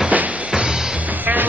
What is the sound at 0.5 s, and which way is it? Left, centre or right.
Music, centre.